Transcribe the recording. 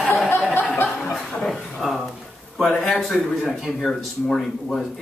But actually, the reason I came here this morning was